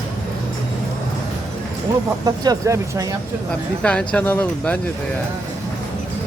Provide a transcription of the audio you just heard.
Onu patlatacağız ya, bir çan yapacağız. Abi bir tane çan alalım bence de yani.